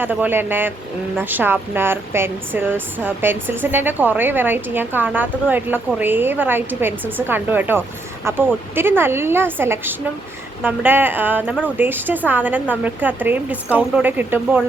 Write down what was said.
അതുപോലെ തന്നെ ഷാർപ്നർ, പെൻസിൽസിന്റെ തന്നെ കുറേ വെറൈറ്റി, ഞാൻ കാണാത്തതുമായിട്ടുള്ള കുറേ വെറൈറ്റി പെൻസിൽസ് കണ്ടു കേട്ടോ. അപ്പോൾ ഒത്തിരി നല്ല സെലക്ഷനും നമ്മൾ ഉദ്ദേശിച്ച സാധനം നമുക്ക് അത്രയും ഡിസ്കൗണ്ടോടെ കിട്ടുമ്പോൾ.